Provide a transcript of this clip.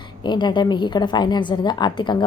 ఏంటంటే మీకు ఇక్కడ ఫైనాన్షియల్గా ఆర్థికంగా.